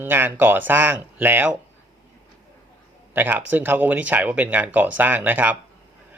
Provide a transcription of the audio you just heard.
งานก่อสร้างแล้ว นะครับ ซึ่งเขาก็วินิจฉัยว่าเป็นงานก่อสร้างนะครับ